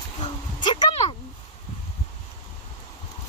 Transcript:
잠깐만.